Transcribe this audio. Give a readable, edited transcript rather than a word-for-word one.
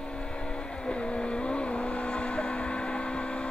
(no speech)